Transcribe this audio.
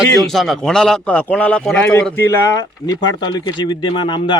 येऊन सांगा कोणाला कोणाला या कोणाचा व्यक्तीला निफाड तालुक्याचे विद्यमान आमदार.